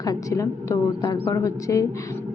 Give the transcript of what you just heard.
খাচ্ছিলাম। তো তারপর হচ্ছে।